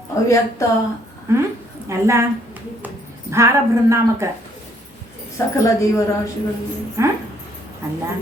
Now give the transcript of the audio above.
ಅವ್ಯಕ್ತ. ಅಲ್ಲ, ಭಾರಭೃನ್ನಾಮಕ. ಸಕಲ ಜೀವರಾಶಿಗಳಲ್ಲಿ. ಅಲ್ಲ.